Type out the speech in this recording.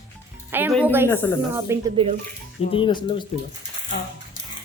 Diba Ayan po guys, hindi nasa labas? yung open to below. Hindi yun nasa labas, di ba? Ah.